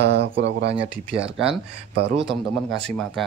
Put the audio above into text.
kura-kuranya dibiarkan, baru teman-teman kasih makan.